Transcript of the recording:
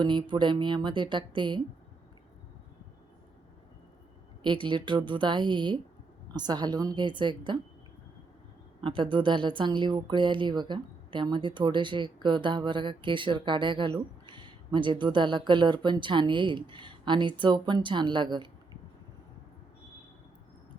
दोन्ही पुड्या मी यामध्ये टाकते. 1 लिटर दूध आहे, असं हलवून घ्यायचं एकदा. आता दुधाला चांगली उकळी आली बघा. त्यामध्ये थोडेसे एक 10-12 केशर काड्या घालू, म्हणजे दुधाला कलर पण छान येईल आणि चव पण छान लागेल.